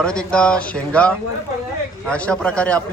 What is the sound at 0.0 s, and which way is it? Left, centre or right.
A man's voice, centre.